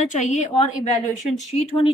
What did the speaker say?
चाहिए और evaluation sheet होनी।